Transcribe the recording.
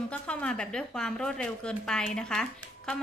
ก็เข้ามาแบบด้วยความรวดเร็วเกินไปนะคะเข้ามา